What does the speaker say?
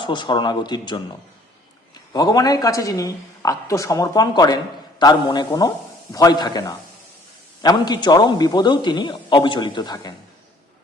ও শরণাগতির জন্য। ভগবানের কাছে যিনি আত্মসমর্পণ করেন তার মনে কোনো ভয় থাকে না, এমনকি চরম বিপদেও তিনি অবিচলিত থাকেন।